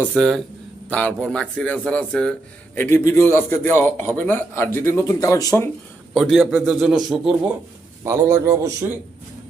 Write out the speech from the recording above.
আছে, তারপর মাক্সি রেসার আছে। এটি ভিডিও আজকে দেওয়া হবে না, আর যেটি নতুন কালেকশন ওইটি আপনাদের জন্য শো করব। ভালো লাগলে অবশ্যই।